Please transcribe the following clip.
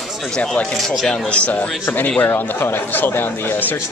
For example, I can hold down this from anywhere on the phone. I can just hold down the search